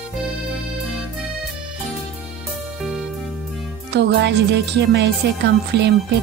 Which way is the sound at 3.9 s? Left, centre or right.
Right.